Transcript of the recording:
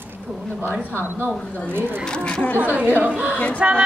그 오늘 말이 잘 안 나옵니다. 왜 이러지? 죄송해요. 괜찮아.